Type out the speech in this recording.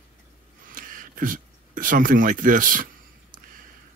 Because something like this,